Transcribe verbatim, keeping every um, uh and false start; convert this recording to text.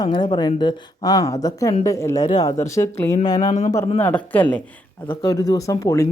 അങ്ങനെ പറയുന്നുണ്ട്, ആ അതൊക്കെ ഉണ്ട്, എല്ലാവരും ആദർശ് ക്ലീൻ മാനാണെന്ന് പറഞ്ഞ് നടക്കല്ലേ, അതൊക്കെ ഒരു ദിവസം പൊളിഞ്ഞു.